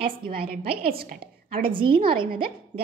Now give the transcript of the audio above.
S divided by h cut. അവിടെ G എന്ന് പറയുന്നത്.